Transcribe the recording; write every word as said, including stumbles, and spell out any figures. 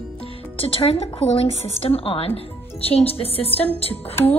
To turn the cooling system on, change the system to cool.